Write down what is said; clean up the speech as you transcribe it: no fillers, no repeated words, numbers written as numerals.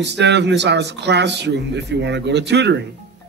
Instead of Miss Ira's classroom if you want to go to tutoring.